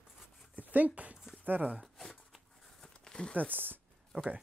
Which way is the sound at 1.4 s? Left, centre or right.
Right.